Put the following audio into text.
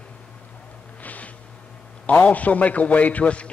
Also make a way to escape.